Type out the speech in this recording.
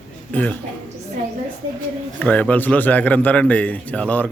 ట్రైబల్స్లో సేకరిస్తారండి చాలా వరకు.